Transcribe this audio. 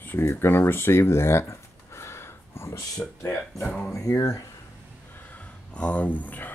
So you're going to receive that. I'm going to set that down here.